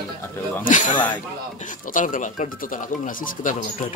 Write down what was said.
Ada uang like. Total berapa? Kalau di total akumulasi sekitar berapa?